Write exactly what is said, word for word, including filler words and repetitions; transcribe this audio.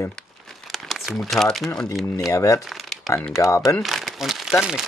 Zutaten und die Nährwertangaben. Und dann möchte